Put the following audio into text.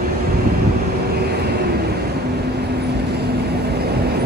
(no speech)